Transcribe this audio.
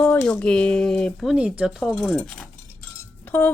여기 분이 있죠. 토분.